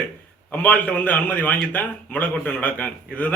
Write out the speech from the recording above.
அம்பாள்கிட்ட வந்து அனுமதி வாங்கித்தான் முளைக்கொட்டு நடக்கும். இதுதான்.